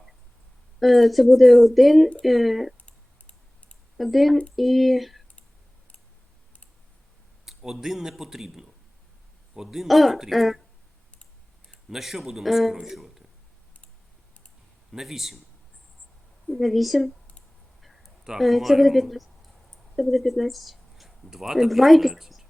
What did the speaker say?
Це буде 1, 1 і Один не потрібно. Один не потрібно. На що будемо скорочувати? На 8. На 8. Так, Це буде маємо 15. Це буде 15. 2 та 2 і 15.